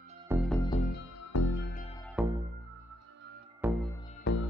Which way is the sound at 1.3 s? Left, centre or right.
Left.